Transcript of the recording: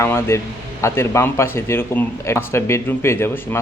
আমাদের হাতের বাম পাশে যেরকম মাস্টার বেডরুম পেয়ে যাবো, সেই।